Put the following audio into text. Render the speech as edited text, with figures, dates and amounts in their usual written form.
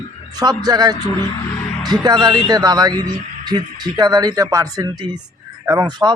সব জায়গায় চুরি, ঠিকাদারিতে দাদাগিরি, ঠিকাদারিতে পার্সেন্টেজ এবং সব।